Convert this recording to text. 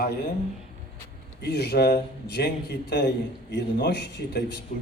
I że dzięki tej jedności, tej wspólnocie.